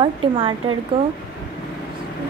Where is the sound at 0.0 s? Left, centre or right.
Centre.